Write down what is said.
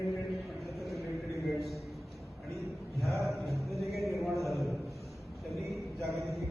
Related म्हटलं तर related events आणि ह्यातनं जे काही निर्माण झालं त्यांनी जागतिक.